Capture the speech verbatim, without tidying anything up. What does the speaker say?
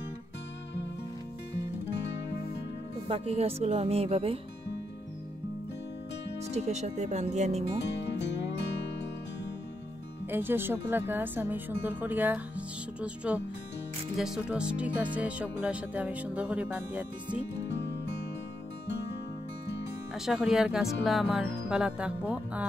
তো বাকি গাছগুলো আমি এইভাবে স্টিকের সাথে বান্ধিয়া নিমু। এই যে সবগুলা গাছ আমি সুন্দর করিয়া ছোট ছোট যে ছোট স্টিক আছে সবগুলার সাথে আমি সুন্দর করে বান্ধিয়া দিছি। আশা করি আর গাছগুলা আমার ভালো থাকবো।